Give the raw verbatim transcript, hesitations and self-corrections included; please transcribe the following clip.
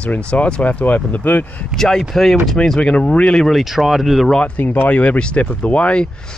Are inside, so I have to open the boot. J P, which means we're gonna really, really try to do the right thing by you every step of the way.